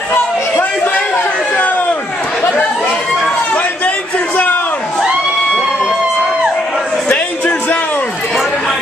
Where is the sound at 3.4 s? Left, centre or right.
Left.